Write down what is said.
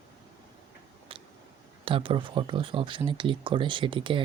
তারপর ফটোস অপশানে ক্লিক করে সেটিকে।